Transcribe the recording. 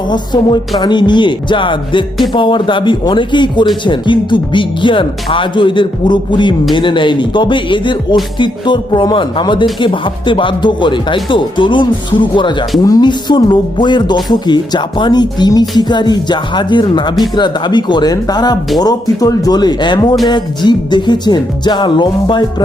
রহস্যময় প্রাণী নিয়ে, যা দেখতে পাওয়ার দাবি অনেকেই করেছেন, কিন্তু বিজ্ঞান আজও এদের পুরোপুরি মেনে নেয়নি। তবে এদের অস্তিত্বর প্রমাণ আমাদেরকে ভাবতে বাধ্য করে, তাই তো? চলুন শুরু করা যাক। 1990-এর দশকে জাপানি তিমি শিকারী জাহাজের নাবিকরা দাবি করেন, তারা বরফ শীতল জলে এমন এক জীব দেখেছেন যা লম্বায়